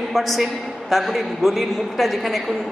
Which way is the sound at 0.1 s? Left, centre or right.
Centre.